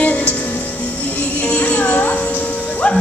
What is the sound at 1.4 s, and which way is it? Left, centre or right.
Music, left.